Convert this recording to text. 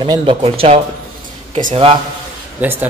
Tremendo acolchado que se va de esta.